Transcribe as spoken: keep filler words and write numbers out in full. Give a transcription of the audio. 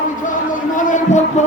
ইমানের পক্ষ।